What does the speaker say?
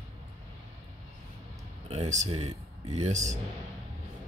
I say yes.